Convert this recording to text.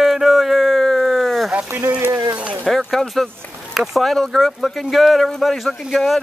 New Year! Happy New Year! Here comes the final group, looking good. Everybody's looking good.